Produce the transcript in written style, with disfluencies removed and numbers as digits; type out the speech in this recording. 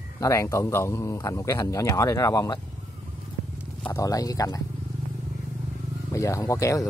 Nó đang tượng tượng thành một cái hình nhỏ nhỏ để nó ra bông đấy. Và tôi lấy cái cành này. Bây giờ không có kéo thì.